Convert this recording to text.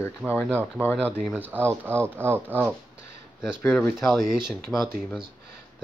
Come out right now. Come out right now, demons. Out, out, out, out. That spirit of retaliation. Come out, demons.